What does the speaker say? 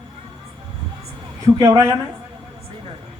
શું કહેવરાય એને?